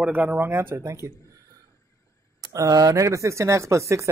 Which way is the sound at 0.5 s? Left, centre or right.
Right.